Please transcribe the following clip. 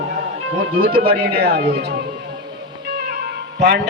હું દૂત બનીને આવ્યો છું. પાંડવ.